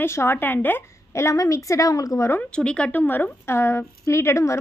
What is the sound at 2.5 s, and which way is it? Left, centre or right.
A woman's voice, centre.